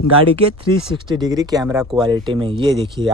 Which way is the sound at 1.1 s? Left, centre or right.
Centre.